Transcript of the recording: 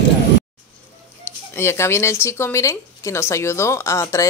Y acá viene el chico, miren, que nos ayudó a traer.